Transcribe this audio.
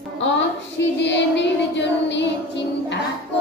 অক্সিজেনের জন্যে চিন্তা।